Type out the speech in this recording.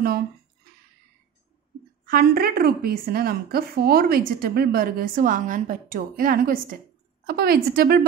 No. 100 റുപ്പീസിന് നമുക്ക് 4 vegetable burgers വാങ്ങാൻ പറ്റുമോ? ഇതാണ് ക്വസ്റ്റ്യൻ. അപ്പോൾ വെജിറ്റബിൾ